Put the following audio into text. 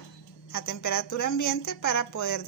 a temperatura ambiente para poder